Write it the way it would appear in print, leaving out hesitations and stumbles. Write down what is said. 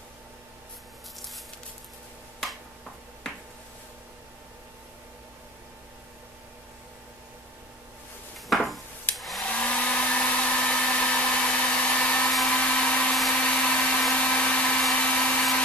(no speech)